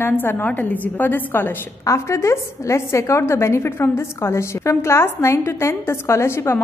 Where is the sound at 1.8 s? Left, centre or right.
Left.